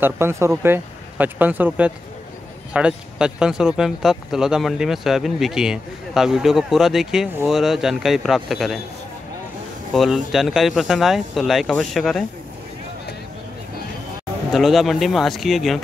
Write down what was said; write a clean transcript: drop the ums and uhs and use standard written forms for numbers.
5300 रुपये, 5500 रुपये, 5550 रुपये तक दलौदा मंडी में सोयाबीन बिकी है। तो आप वीडियो को पूरा देखिए और जानकारी प्राप्त करें, और जानकारी पसंद आए तो लाइक अवश्य करें। दलौदा मंडी में आज की ये गेहूँ।